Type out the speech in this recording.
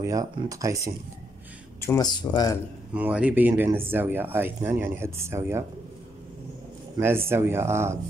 متقايسين. ثم السؤال الموالي: بين بأن الزاوية A2، يعني هاد الزاوية مع الزاوية A.